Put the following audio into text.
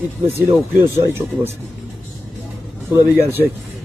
Gitmesiyle okuyorsa hiç okumasın. Bu da bir gerçek.